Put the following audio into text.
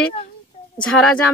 ঝাড়া জাম।